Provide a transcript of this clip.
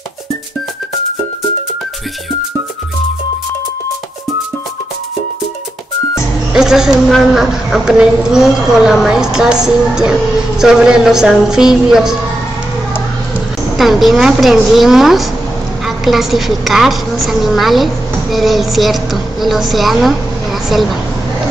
Esta semana aprendimos con la maestra Cintia sobre los anfibios. También aprendimos a clasificar los animales del desierto, del océano, de la selva.